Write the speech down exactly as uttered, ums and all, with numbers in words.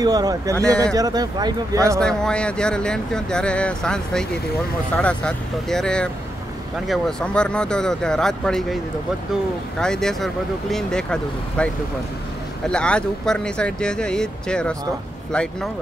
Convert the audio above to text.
વાર હોય, પહેલી વખત જ્યારે તમે ફ્લાઇટમાં ફર્સ્ટ ટાઈમ હું અહીંયા જ્યારે લેન્ડ થયો ને ત્યારે સાંજ થઈ ગઈ હતી, ઓલમોસ્ટ સાડા સાત. તો ત્યારે કારણ કે સમર નહોતો તો ત્યારે રાત પડી ગઈ હતી, તો બધું કાયદેસર બધું ક્લીન દેખાતું હતું ફ્લાઇટ ઉપરથી. એટલે આ જ ઉપરની સાઈડ જે છે એ જ છે રસ્તો ફ્લાઇટનો.